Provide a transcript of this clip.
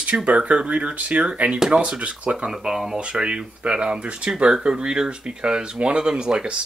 Two barcode readers here, and you can also just click on the bomb, I'll show you. But there's two barcode readers because one of them's like a